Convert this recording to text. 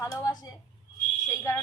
ভালোবাসে, সেই কারণে।